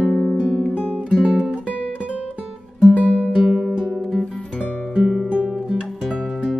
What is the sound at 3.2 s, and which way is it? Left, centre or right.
Music, centre.